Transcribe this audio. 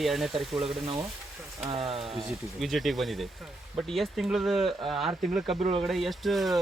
2ನೇ ತಾರೀಕು ಒಳಗಡೆ ನಾವು ವಿಸಿಟಿಗೆ ಬಂದಿದೆ. ಬಟ್ ಎಷ್ಟು ತಿಂಗಳದ, 6 ತಿಂಗಳ ಕಬ್ಬಿನ ಒಳಗಡೆ ಎಷ್ಟು?